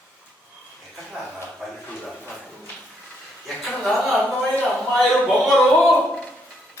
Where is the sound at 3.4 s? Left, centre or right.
Centre.